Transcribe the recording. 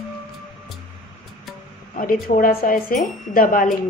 और ये थोड़ा सा ऐसे दबा लेंगे।